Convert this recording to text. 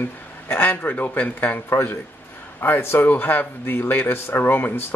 Android OpenKang project. Alright, so you'll have the latest Aroma installed.